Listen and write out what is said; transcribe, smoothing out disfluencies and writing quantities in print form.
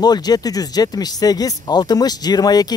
0778 60 22.